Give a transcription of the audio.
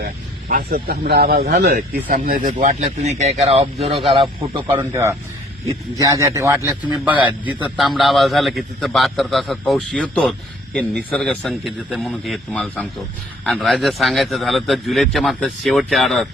असं तांबडा आभाळ झालं की समजायचं. वाटल्या तुम्ही काय करा, ऑब्झर्व करा, फोटो काढून ठेवा. ज्या ज्या वाटल्या तुम्ही बघा, जिथं तांबडा आभाळ झालं की तिथं 72 तासात पाऊस येतोच. हे निसर्ग संकेत देते म्हणून हे तुम्हाला सांगतो. आणि राज्य सांगायचं झालं तर जुलैच्या मात्र शेवटच्या आठवड्यात.